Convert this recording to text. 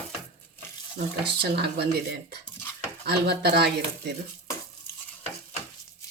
ನೋಡ್ರಿ, ಎಷ್ಟು ಚೆನ್ನಾಗಿ ಬಂದಿದೆ ಅಂತ. ಹಲ್ವ ಥರ ಆಗಿರುತ್ತೆ ಇದು.